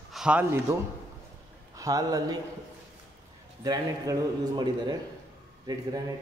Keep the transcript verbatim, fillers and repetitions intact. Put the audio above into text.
ಹಾಲ್ ಇದು. ಹಾಲಲ್ಲಿ ಗ್ರಾನೈಟ್ಗಳು ಯೂಸ್ ಮಾಡಿದ್ದಾರೆ, ರೆಡ್ ಗ್ರಾನೈಟ್.